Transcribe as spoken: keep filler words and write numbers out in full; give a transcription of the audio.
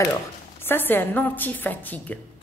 Alors, ça, c'est un anti-fatigue.